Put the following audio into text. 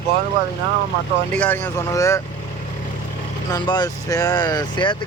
இப்போ வந்து பார்த்தீங்கன்னா மற்ற வண்டிக்காரங்க சொன்னது நண்பா, சேத்து.